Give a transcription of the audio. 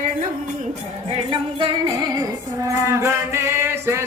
శరణం శరణం గణేశ. గణేశ.